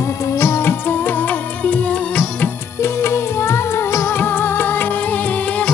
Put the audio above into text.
आजा पिया निंदिया न आए।